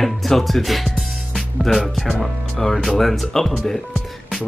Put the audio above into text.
And tilted the camera or the lens up a bit.